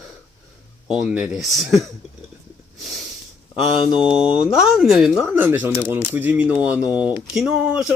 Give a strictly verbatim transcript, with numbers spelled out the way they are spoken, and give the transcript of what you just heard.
本音です。あのー、なんで、なんなんでしょうね、この富士見のあの、昨日